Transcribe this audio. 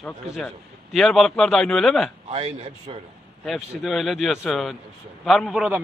Çok güzel. Hocam. Diğer balıklar da aynı öyle mi? Aynı, hepsi öyle. Hepsi de öyle diyorsun. Hepsi öyle. Var mı burada?